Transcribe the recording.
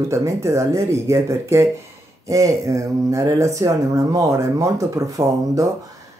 Assolutamente dalle righe, perché è una relazione, un amore molto profondo.